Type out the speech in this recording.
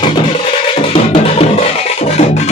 (no speech)